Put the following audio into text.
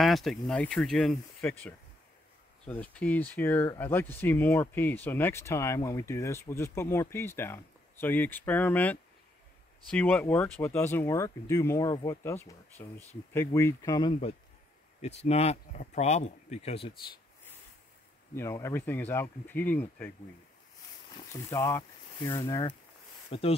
Fantastic nitrogen fixer. So there's peas here. I'd like to see more peas. So next time when we do this, we'll just put more peas down. So you experiment, see what works, what doesn't work, and do more of what does work. So there's some pigweed coming, but it's not a problem because it's, you know, everything is out competing with pigweed. Some dock here and there, but those